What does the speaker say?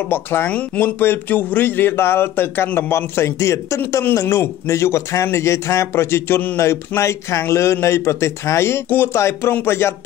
បក់ខ្លាំងមុនពេលព្យុះរីករាលដាលទៅកាន់តំបន់ផ្សេងទៀត។ ទន្ទឹមនឹងនោះ នាយកដ្ឋាននិយាយថា ប្រជាជននៅផ្នែកខាងលើនៃប្រទេសថៃគួរតែប្រុងប្រយ័ត្ន។